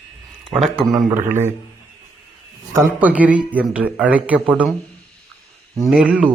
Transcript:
வணக்கம் நண்பர்களே. தல்பகிரி என்று அழைக்கப்படும் நெல்லூர்.